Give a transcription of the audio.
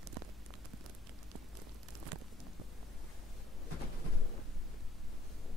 (no speech)